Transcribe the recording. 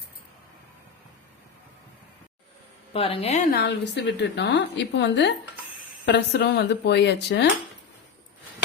பாருங்க, 4 விசில் விட்டுட்டோம். இப்போ வந்து ப்ரெஷரும் வந்து போயாச்சு.